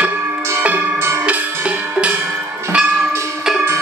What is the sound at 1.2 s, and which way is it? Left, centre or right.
Music, right.